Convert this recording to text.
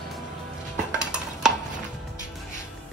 (no speech)